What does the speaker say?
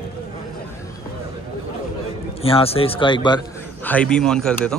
यहाँ से इसका एक बार high beam on कर देता हूँ।